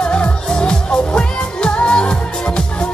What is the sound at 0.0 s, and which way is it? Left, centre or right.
Music, left.